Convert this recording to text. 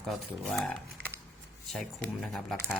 ก็ถือว่า ใช้คุ้มนะครับ ราคา